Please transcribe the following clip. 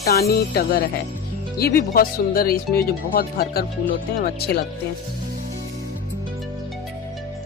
टानी turgor है, ये भी बहुत सुंदर है। इसमें जो बहुत भरकर फूल होते हैं वो अच्छे लगते हैं।